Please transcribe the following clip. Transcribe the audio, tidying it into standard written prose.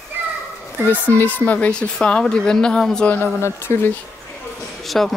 Wir wissen nicht mal, welche Farbe die Wände haben sollen, aber natürlich schaut man.